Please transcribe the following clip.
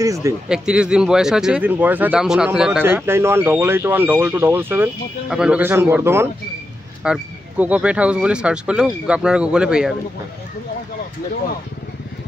30 দিন। 31 দিন বয়স আছে। 31 দিন বয়স আছে। দাম 7,000 টাকা। 8918812277। আপনার লোকেশন বর্ধমান। আর কোকো পেট হাউস বলে সার্চ করলেও আপনারা গুগলে পেয়ে যাবেন।